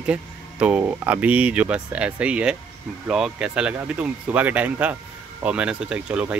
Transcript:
ठीक है, तो अभी जो बस ऐसा ही है। ब्लॉग कैसा लगा? अभी तो सुबह का टाइम था और मैंने सोचा कि चलो भाई।